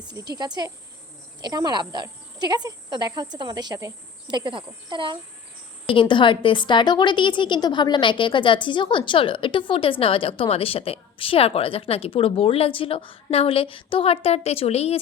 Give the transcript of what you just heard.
ঠিক আছে, এটা আমার আবদার, ঠিক আছে? তো দেখা হচ্ছে তোমাদের সাথে, দেখতে থাকো, টাটা। কিন্তু হাঁটতে স্টার্টও করে দিয়েছি, কিন্তু ভাবলাম একা একা যাচ্ছি যখন, চলো একটু ফুটেজ নেওয়া যাক, তোমাদের সাথে শেয়ার করা যাক, নাকি পুরো বোর লাগছিল না হলে। তো হাঁটতে হাঁটতে চলেই গেছি।